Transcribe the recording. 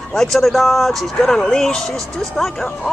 Likes other dogs. He's good on a leash. He's just like an